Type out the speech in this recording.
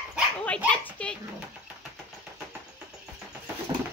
Oh, I touched it.